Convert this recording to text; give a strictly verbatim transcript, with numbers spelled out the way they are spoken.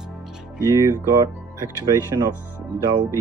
You've got activation of Dolby.